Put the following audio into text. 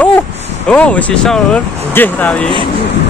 Oh, wis iso, Lur. Nggih tapi.